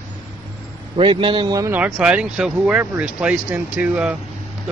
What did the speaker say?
Brave men and women are fighting, so whoever is placed into the